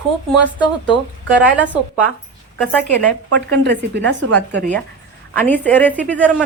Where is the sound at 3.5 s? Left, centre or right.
Right.